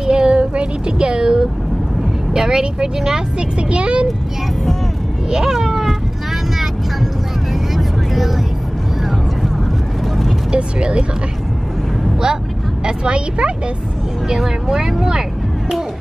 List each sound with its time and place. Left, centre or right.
0.0 s child singing: right
0.4 s music: right
2.3 s speech: centre
3.3 s speech: right
5.3 s speech: centre
7.7 s vehicle: centre
10.5 s speech: right
12.8 s speech: right
14.3 s speech: centre